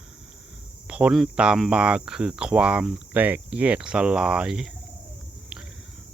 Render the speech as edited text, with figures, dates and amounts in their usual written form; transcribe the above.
ผลตามมาคือความแตกแยกสลาย